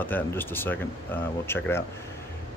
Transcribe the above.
That in just a second. We'll check it out.